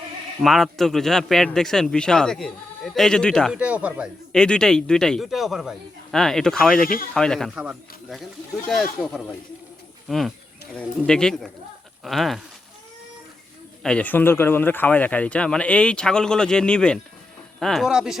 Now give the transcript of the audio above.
মারাত্মক রুচি। হ্যাঁ, পেট দেখছেন বিশাল। দেখেন, এই যে দুইটা। দুইটাই অফার প্রাইস। এই দুইটাই দুইটাই। দুইটাই অফার প্রাইস। হ্যাঁ, একটু খাওয়াই দেখি, খাওয়াই দেখান। খাবার দেখেন, দুইটাই আজকে অফার প্রাইস। দেখি। দেখেন। হ্যাঁ, এই যে সুন্দর করে বন্ধুরা খাওয়াই দেখা দিচ্ছে। হ্যাঁ, মানে এই ছাগলগুলো যে নিবেন, হ্যাঁ। জোড়া 20।